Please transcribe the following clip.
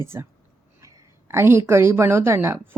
आणि ही कढी बनवताना.